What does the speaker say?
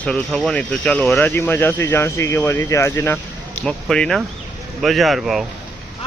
શરૂ થવાની. તો ચાલો હરાજીમાં જાસી, જાણસી કેવા છે આજના મગફળીના બજાર ભાવ.